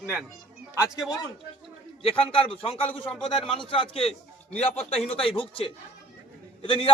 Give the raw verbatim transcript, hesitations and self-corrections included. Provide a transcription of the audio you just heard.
নেন। আজকে বলুন, যেখানকার সংখ্যালঘু সম্প্রদায়ের মানুষরা আজকে নিরাপত্তাহীনতায় ভুগছে, এদের।